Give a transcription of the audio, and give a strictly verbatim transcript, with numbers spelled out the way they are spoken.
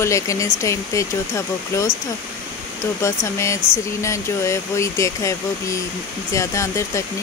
लेकिन इस टाइम पे जो था वो क्लोज़ था। तो बस हमें सरीना जो है वो ही देखा है, वो भी ज़्यादा अंदर तक नहीं।